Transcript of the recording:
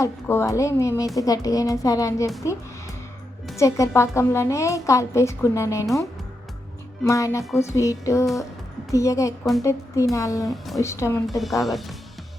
కలుపుకోవాలి. మేమైతే గట్టిగా అయినా సరే అని చెప్పి చక్కెర పాకంలోనే కలిపేసుకున్నాను నేను. మా ఆయనకు స్వీటు తీయగా ఎక్కువ ఉంటే తినాలని ఇష్టం ఉంటుంది కాబట్టి.